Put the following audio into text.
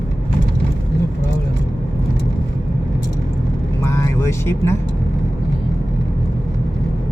No problem. My worship นะ.